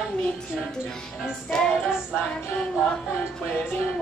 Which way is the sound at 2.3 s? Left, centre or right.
Left.